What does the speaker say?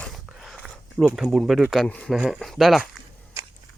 ร่วมทำบุญไปด้วยกันนะฮะ ได้ละ